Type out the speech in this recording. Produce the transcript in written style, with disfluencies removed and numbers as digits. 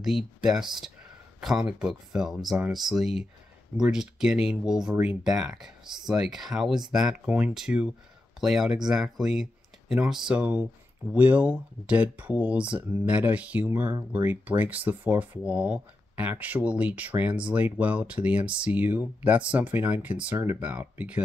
The best comic book films, honestly. We're just getting Wolverine back. It's like, how is that going to play out exactly? And also, will Deadpool's meta humor, where he breaks the fourth wall, actually translate well to the MCU? That's something I'm concerned about, because